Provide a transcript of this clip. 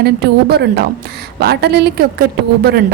Tuber ഉണ്ടാവും. Water ലില്ലിക്കൊക്കെ tuber ഉണ്ടാവും.